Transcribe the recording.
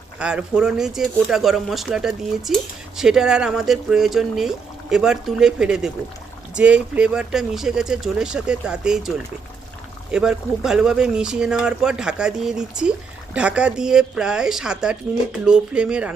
আর ফোড়নে যে গোটা গরম মশলাটা দিয়েছি সেটার আর আমাদের প্রয়োজন নেই। এবার তুলে ফেলে দেব। যেই ফ্লেভারটা মিশে গেছে ঝোলের সাথে তাতেই চলবে। এবার খুব ভালোভাবে মিশিয়ে নেওয়ার পর ঢাকা দিয়ে দিচ্ছি। ঢাকা দিয়ে প্রায় 7-8 মিনিট লো ফ্লেমে রান্না।